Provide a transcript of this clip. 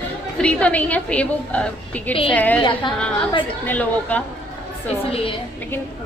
Free तो नहीं है, पे वो टिकट है, हाँ, इतने लोगों का, इसलिए। लेकिन।